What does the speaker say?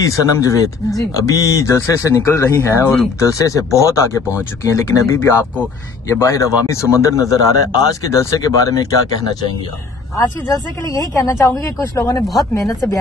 सनम जावेद अभी जलसे से निकल रही हैं और जलसे से बहुत आगे पहुंच चुकी हैं, लेकिन अभी भी आपको ये बाहर अवामी समुंदर नजर आ रहा है। आज के जलसे के बारे में क्या कहना चाहेंगे आप? आज के जलसे के लिए यही कहना चाहूंगी कि कुछ लोगों ने बहुत मेहनत से।